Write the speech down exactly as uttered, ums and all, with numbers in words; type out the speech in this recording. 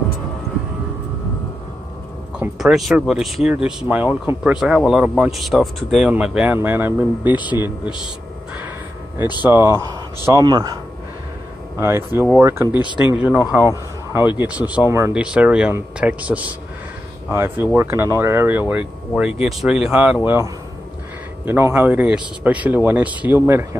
Compressor, but it's here. This is my own compressor. I have a lot of bunch of stuff today on my van, man. I've been busy. It's it's uh summer. Uh, if you work on these things, you know how how it gets in summer in this area in Texas. Uh, if you work in another area where it, where it gets really hot, well, you know how it is, especially when it's humid.